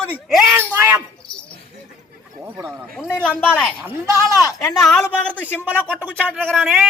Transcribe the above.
ஏன் கோயம்? கோபப்படாதடா. உன்ன இல்ல அந்தால. அந்தாள. என்ன ஆளு பாக்குறதுக்கு சிம்பிளா கொட்டை குச்சாட்டு இருக்கிறானே.